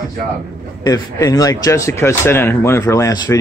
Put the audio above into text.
And like Jessica said on one of her last videos,